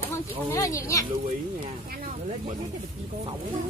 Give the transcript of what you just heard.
Cảm ơn chị rất là nhiều nha. Lưu ý nha, mình sống.